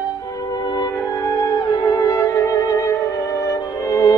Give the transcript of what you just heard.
(no speech)